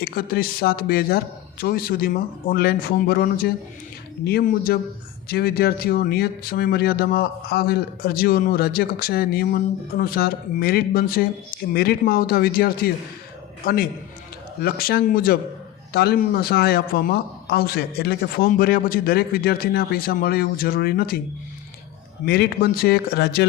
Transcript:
31/7/2024 સુધીમાં online form ભરવાનું છે. નિયમ મુજબ જે વિદ્યાર્થીઓ નિયત સમયમર્યાદામાં આવેલ અરજીઓનું રાજ્ય કક્ષાએ નિયમન અનુસાર મેરિટ બનશે. એ મેરિટમાં આવતા વિદ્યાર્થીઓ અને લક્ષ્યાંક મુજબ તાલીમમાં સહાય આપવામાં આવશે. એટલે કે ફોર્મ ભર્યા પછી દરેક વિદ્યાર્થીને આ પૈસા મળે એવું જરૂરી નથી. મેરિટ બનશે એક રાજ્ય.